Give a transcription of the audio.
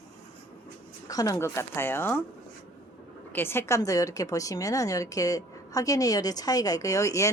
크는 것 같아요. 이렇게 색감도 이렇게 보시면은 이렇게 확연히 열의 차이가 있고, 얘.